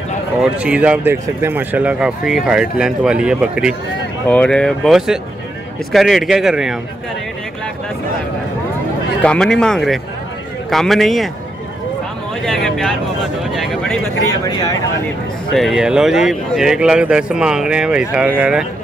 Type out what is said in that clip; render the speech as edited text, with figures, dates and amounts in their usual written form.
और चीज़ आप देख सकते हैं, माशाल्लाह काफ़ी हाइट लेंथ वाली है बकरी। और बॉस, इसका रेट क्या कर रहे हैं आप? इसका रेट 1,10,000। कम नहीं मांग रहे? कम नहीं है? कम हो जाएगा, प्यार मोहब्बत हो जाएगा। बड़ी बकरी है, बड़ी हाइट वाली है। सही है। लो जी, 1,10,000 मांग रहे हैं भाई साहब कह रहे हैं।